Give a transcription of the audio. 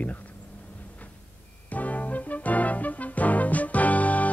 Verenigd.